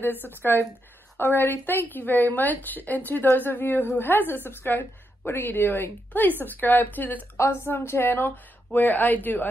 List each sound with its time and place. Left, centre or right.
0.0 s a woman's voice: left
7.3 s a woman's voice: left